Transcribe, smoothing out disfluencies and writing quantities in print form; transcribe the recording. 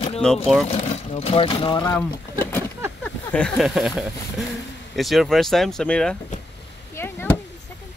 No pork. No pork, no ram. It's your first time, Samira? Yeah, no, maybe second.